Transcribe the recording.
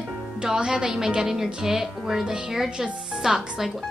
Doll hair that you might get in your kit where the hair just sucks. Like